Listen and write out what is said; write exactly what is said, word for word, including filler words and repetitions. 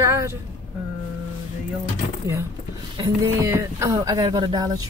Uh, the yellow. Yeah. And then, oh, I gotta go to Dollar Tree.